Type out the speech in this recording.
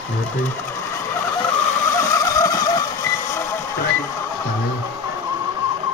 Четвертый. Второй.